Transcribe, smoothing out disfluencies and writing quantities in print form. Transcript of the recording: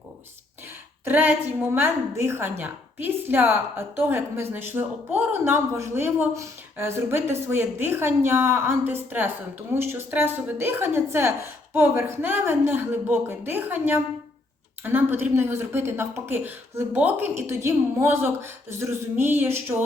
Якогось. Третій момент — дихання. Після того, як ми знайшли опору, нам важливо зробити своє дихання антистресовим, тому що стресове дихання — це поверхневе, неглибоке дихання. А нам потрібно його зробити навпаки глибоким, і тоді мозок зрозуміє, що